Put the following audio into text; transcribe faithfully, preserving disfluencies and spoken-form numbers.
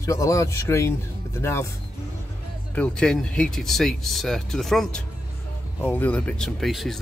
It's got the large screen with the nav built in, heated seats uh, to the front, all the other bits and pieces.